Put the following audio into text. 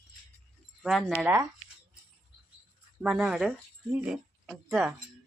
బాగున్నాడా మనవాడు? ఇది వద్దా?